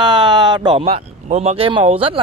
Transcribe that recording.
đỏ mận, một cái màu rất là.